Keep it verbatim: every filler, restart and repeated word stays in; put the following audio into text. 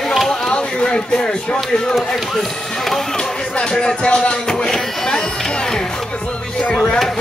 Big ol' ollie right there, showing you a little extra skill, slapping that tail down the way. Fast plant.